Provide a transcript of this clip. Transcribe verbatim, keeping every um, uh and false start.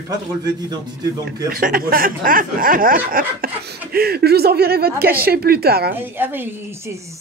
Pas de relevé d'identité bancaire sur moi. Je vous enverrai votre Ah cachet plus tard. Hein. Ah oui, c'est.